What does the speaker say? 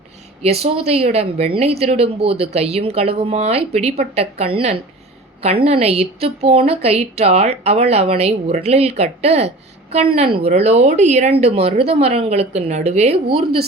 யசோதையிடம் வெண்ணெய் திருடும்போது கையும் களவுமாய் பிடிபட்ட கண்ணனை இத்துப்போன கயிற்றால் அவள் அவனை உரலில் கட்ட, கண்ணன் உரலோடு இரண்டு மருத மரங்களுக்கு நடுவே ஊர்ந்து.